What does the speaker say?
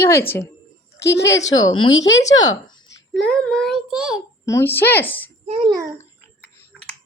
কি হয়েছে? কি খেয়েছো? মুই খেয়েছো? মুই শেষ? না।